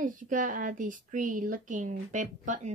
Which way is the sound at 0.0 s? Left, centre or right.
Right.